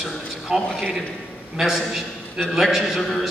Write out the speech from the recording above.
It's a complicated message. The lectures are very